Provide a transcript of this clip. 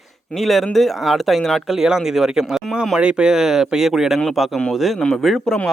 இன்னிலிருந்து அடுத்த 5 நாட்கள் 7ஆம் தேதி வரைக்கும் அதிகமாக மழை பெய்யக்கூடிய இடங்கள்னு பார்க்கும்போது நம்ம விழுப்புரம்.